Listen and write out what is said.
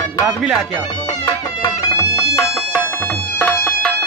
لازمی لے کے آ۔